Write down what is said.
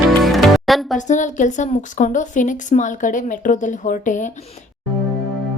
ನಾನು ಪರ್ಸನಲ್ ಕೆಲಸ ಮುಗಿಸ್ಕೊಂಡು ಫಿನಿಕ್ಸ್ ಮಾಲ್ ಕಡೆ ಮೆಟ್ರೋದಲ್ಲಿ ಹೊರಟೆ.